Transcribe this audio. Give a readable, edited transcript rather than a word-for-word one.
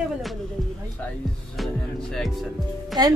Available हो जाएगी भाई। साइज एम से XL। M।